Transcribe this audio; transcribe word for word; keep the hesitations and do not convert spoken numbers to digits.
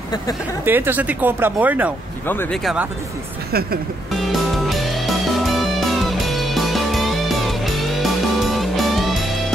Dente a gente compra, amor não. E vamos beber que a mata difícil.